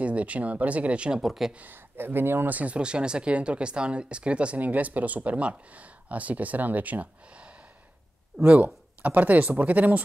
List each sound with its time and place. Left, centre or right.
0.0 s speech: right
1.2 s speech: centre
1.7 s speech: right
2.5 s speech: right